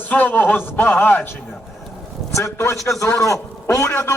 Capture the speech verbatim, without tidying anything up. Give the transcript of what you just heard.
Збагачення. Це точка зору уряду.